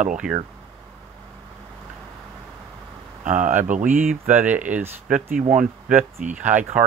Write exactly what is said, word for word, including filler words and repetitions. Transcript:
Here. Uh, I believe that it is fifty-one fifty high carbon.